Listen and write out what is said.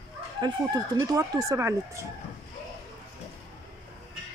1300 واط و7 لتر.